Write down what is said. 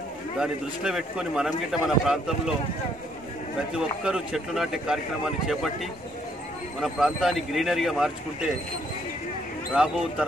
దాన్ని దృష్టిలో పెట్టుకొని మనం గిట్ట మన ప్రాంతంలో ప్రతి ఒక్కరూ చెట్లు నాటే కార్యక్రమాన్ని చేపట్టి మన ప్రాంతాన్ని గ్రీనరీగా మార్చుకుంటే రాబో తర.